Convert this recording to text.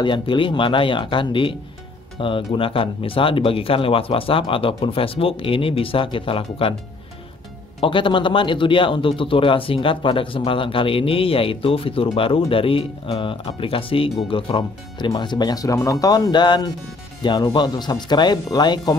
Kalian pilih mana yang akan digunakan. Misal dibagikan lewat WhatsApp ataupun Facebook, ini bisa kita lakukan. Oke teman-teman, itu dia untuk tutorial singkat pada kesempatan kali ini, yaitu fitur baru dari aplikasi Google Chrome. Terima kasih banyak sudah menonton dan jangan lupa untuk subscribe, like, komen.